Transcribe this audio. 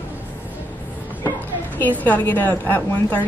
He's got to get up at 1:30